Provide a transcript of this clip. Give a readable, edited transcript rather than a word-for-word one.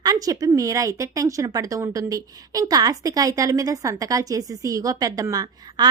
అని చెప్పి మీరా అయితే టెన్షన్ పడుతూ ఉంటుంది. ఇంకా ఆస్తి కాగితాల మీద సంతకాలు చేసేసి, ఇగో పెద్దమ్మ,